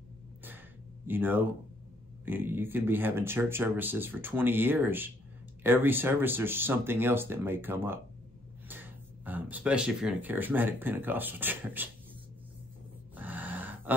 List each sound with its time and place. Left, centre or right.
1.0 s speech: centre
13.1 s gasp: centre